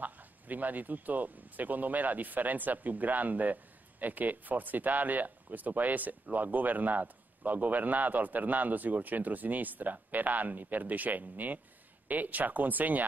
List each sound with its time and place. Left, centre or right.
0.0 s a man's voice: right